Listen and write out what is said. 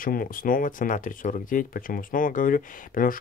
Почему снова цена 3,49? Почему снова говорю? Потому что